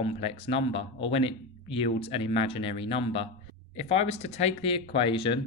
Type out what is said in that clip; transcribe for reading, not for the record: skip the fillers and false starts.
Complex number, or when it yields an imaginary number. If I was to take the equation